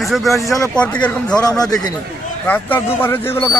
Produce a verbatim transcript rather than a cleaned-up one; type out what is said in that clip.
উনিশশো বিরাশি সালের পর থেকে এরকম ঝড় আমরা দেখিনি। রাস্তার দুপাশে যেগুলো।